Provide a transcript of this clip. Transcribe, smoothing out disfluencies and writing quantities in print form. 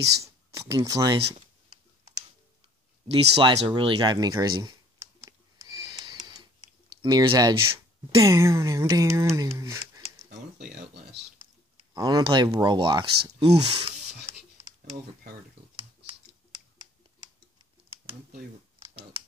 These fucking flies. These flies are really driving me crazy. Mirror's Edge. I want to play Outlast. I want to play Roblox. Oof. Fuck. I'm overpowered at Roblox. I want to play.